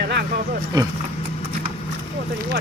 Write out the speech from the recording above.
ล่างก็เพิ่น โอ้ตัวนี้อ้วน